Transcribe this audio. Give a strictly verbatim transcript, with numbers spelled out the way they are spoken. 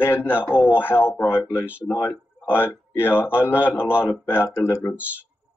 Then uh, all hell broke loose, and I, I, yeah, I learned a lot about deliverance.